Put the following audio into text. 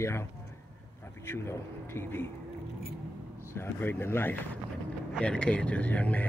Y'all, Papi Chulo TV, celebrating the life dedicated to this young man.